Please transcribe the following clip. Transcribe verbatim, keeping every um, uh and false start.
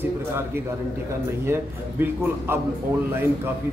प्रकार की गारंटी का नहीं है। बिल्कुल अब ऑनलाइन काफ़ी।